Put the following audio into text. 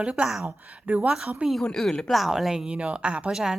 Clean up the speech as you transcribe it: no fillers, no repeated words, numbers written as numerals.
หรือเปล่า หรือว่าเขามีคนอื่นหรือเปล่าอะไรอย่างนี้เนอะเพราะฉะนั้น